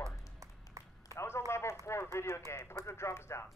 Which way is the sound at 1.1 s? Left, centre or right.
Left.